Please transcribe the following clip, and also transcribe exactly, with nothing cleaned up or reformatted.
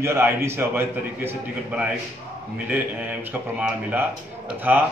User I D से अवैध तरीके से टिकट बनाए मिले, उसका प्रमाण मिला तथा।